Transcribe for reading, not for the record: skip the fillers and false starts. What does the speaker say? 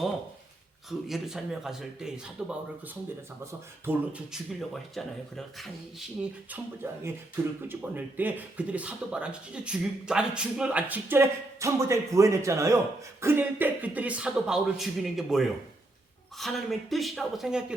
그 예루살렘에 갔을 때 사도 바울을 그 성전에 잡아서 돌로 쳐 죽이려고 했잖아요. 그래서 간신히 천부장이 그를 끄집어낼 때 그들이 사도 바울을 진짜 죽을 직전에 천부장이 구해냈잖아요. 그럴 때 그들이 사도 바울을 죽이는 게 뭐예요? 하나님의 뜻이라고 생각해.